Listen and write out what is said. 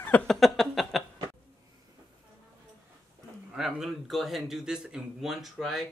Alright, I'm gonna go ahead and do this in one try.